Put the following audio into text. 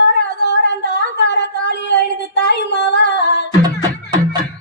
அகோர அந்த ஆங்கார காளி எழுது தாயுமாவா.